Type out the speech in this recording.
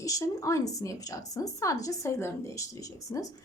İşlemin aynısını yapacaksınız. Sadece sayılarını değiştireceksiniz.